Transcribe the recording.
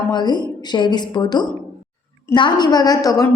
ಆರಾಮಾಗಿ ಸೇವಿಸ್ಬೋದು. ನಾನಿವಾಗ ತೊಗೊಂಡು.